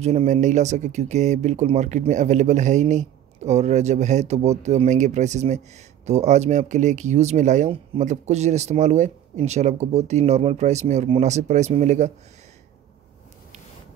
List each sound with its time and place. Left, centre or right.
0.0 s speech: right